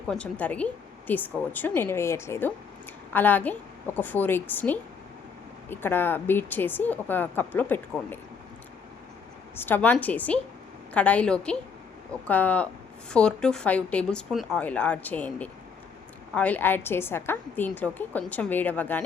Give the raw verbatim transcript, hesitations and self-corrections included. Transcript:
కొంచెం తరిగి తీసుకోవచ్చు, నేను వేయట్లేదు. అలాగే ఒక ఫోర్ ఎగ్స్ని ఇక్కడ బీట్ చేసి ఒక కప్లో పెట్టుకోండి. స్టవ్ ఆన్ చేసి కడాయిలోకి ఒక four to five tablespoon oil add చేయండి. ఆయిల్ యాడ్ చేశాక దీంట్లోకి కొంచెం వేడవ్వగానే.